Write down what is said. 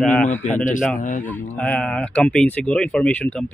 May mga benches ano na lang, na, gano'n. Campaign siguro, information campaign.